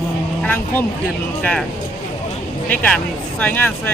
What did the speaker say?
กำลังคมขึ้นกะ ในการซอยงานซอย